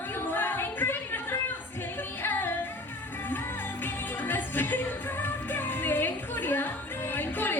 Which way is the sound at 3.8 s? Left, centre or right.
Left.